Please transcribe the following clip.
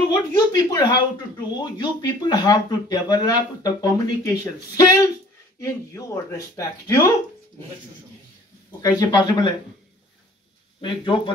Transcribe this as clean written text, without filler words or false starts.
What you people have to do, you people have to develop the communication skills in your respective. वो कैसे possible है? मैं एक joke.